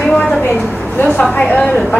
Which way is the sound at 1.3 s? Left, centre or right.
Left.